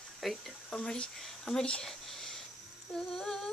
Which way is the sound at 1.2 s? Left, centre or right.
Centre.